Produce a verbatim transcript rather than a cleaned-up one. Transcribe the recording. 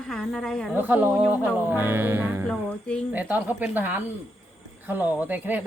หารอะไรอ่ะ เออเขาหล่อ ลูกปูยุง เขาหล่อ หล่อมากเลยนะหล่อจริง แต่ตอนเขาเป็นทหารเขาหล่อแต่แค่